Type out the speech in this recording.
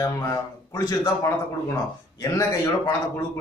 குளிச்சுட்டு தான் பணத்தை கொடுக்கணும். என்ன கையோட பணத்தை கொடுக்க.